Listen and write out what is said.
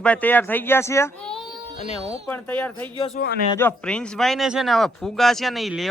ભાઈ તૈયાર થઈ ગયા છે અને હું પણ તૈયાર થઈ ગયો છું. અને જો પ્રિન્સભાઈ ને છે ને હવે ફુગા છે ને એ.